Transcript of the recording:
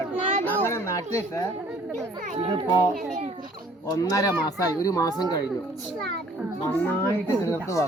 അങ്ങനെ നട്ടിട്ട് ഇതിപ്പോ 1.5 മാസമായി, ഒരു മാസം കഴിഞ്ഞു. നന്നായിട്ട് കിളിർത്ത്.